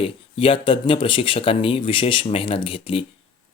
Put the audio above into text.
या तज्ज्ञ प्रशिक्षकांनी विशेष मेहनत घेतली.